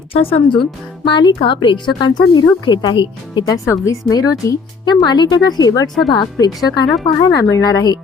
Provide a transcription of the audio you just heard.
समजून मालिका प्रेक्षकांचा निरोप घेत आहे. येत्या 26 मे रोजी या मालिकेचा शेवटचा भाग प्रेक्षकांना पाहायला मिळणार आहे.